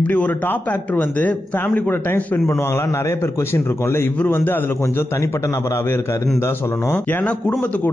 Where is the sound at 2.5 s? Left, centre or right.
Left.